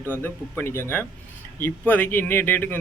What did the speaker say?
வந்து புக் பண்ணிக்கோங்க. இப்போதைக்கு இன்னைய டேட்டுக்கு.